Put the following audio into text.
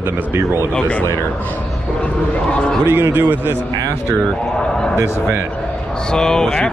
Them as B-roll to this later. What are you going to do with this after this event? So